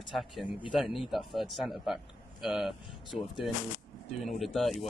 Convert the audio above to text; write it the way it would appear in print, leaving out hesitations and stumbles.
Attacking. We don't need that third centre back sort of doing all the dirty work.